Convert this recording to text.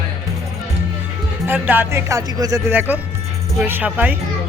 আর দাঁতে কাঠি গোছাতে দেখো পুরো সাফাই।